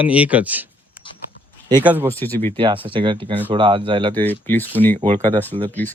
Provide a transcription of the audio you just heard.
पण एकाच गोष्टीची भीती आहे, असं सगळ्या ठिकाणी थोडं आत जायला. ते प्लीज कुणी ओळखत असेल तर प्लीज.